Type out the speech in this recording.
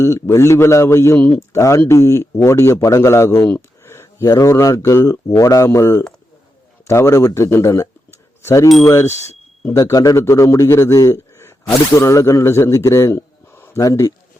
வெள்ளி விழாவையும் தாண்டி ஓடிய படங்களாகும். 200 நாட்கள் ஓடாமல் தவற விட்டிருக்கின்றன. சரி வியூவர்ஸ், இந்த கண்டனத்துடன் முடிகிறது. அடுத்த ஒரு நல்ல கண்டனம் சந்திக்கிறேன். நன்றி.